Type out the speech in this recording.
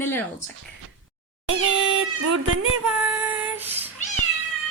Neler olacak? Evet, burada ne var?